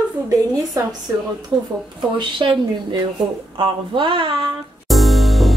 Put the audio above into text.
Vous bénisse, on se retrouve au prochain numéro. Au revoir.